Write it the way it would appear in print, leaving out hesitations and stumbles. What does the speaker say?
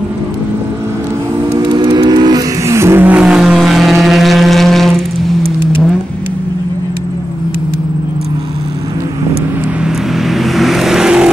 (no speech)